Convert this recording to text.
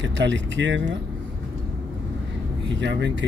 Que está a la izquierda. Y ya ven que